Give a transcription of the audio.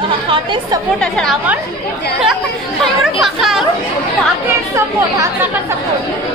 হাতের সাপোর্ট আছে, আর আমার ফাঁকা হাতের সাপোর্ট, হাত রাখার সাপোর্ট।